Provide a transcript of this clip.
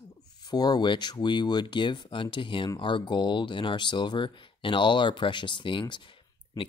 For which we would give unto him our gold and our silver and all our precious things. And it